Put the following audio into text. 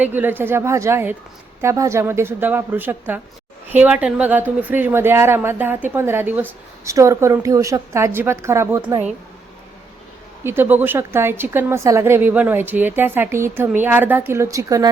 रेग्युलरच्या ज्या भाज्या आहेत त्या भाज्यामध्ये सुद्धा वापरू शकता. हे वाटण बघा, तुम्ही फ्रीजमध्ये आरामात 10 ते 15 दिवस स्टोअर करून ठेवू शकता, अजिबात खराब होत नाही. इथं बघू शकता, चिकन मसाला ग्रेव्ही बनवायची आहे. त्यासाठी इथं मी अर्धा किलो चिकन.